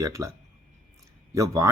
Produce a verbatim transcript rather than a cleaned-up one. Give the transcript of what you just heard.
అట్లా. ఇక.